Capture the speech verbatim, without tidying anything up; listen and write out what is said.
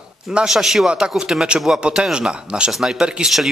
Nasza siła ataku w tym meczu była potężna. Nasze snajperki strzeliły.